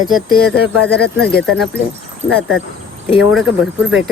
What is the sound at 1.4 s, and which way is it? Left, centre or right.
Speech, centre.